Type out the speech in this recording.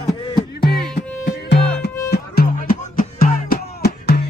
يمين شمال هنروح المونديال.